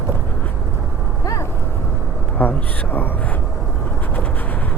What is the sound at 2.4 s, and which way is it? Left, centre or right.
Speech, left.